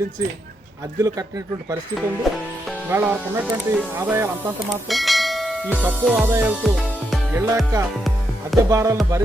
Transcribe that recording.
అద్దెలు కట్టినటువంటి పరిస్థితి ఉంది. ఇవాళ వారికి ఉన్నటువంటి ఆదాయాలు అంతంత మాత్రం. ఈ తక్కువ ఆదాయాలతో ఇళ్ల యొక్క అద్దె భారాలను.